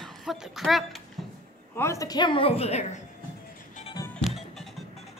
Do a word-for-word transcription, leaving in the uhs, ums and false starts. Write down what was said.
What the crap? Why is the camera over there?